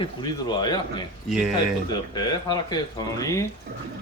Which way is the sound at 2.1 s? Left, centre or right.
Centre.